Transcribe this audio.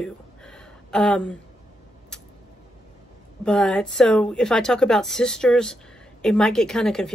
But so if I talk about sisters, it might get kind of confusing.